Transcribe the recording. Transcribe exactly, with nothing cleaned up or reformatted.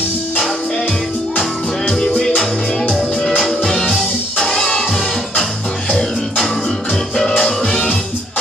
Okay, very wait.